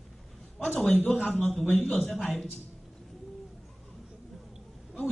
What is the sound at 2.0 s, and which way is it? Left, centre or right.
Speech, centre.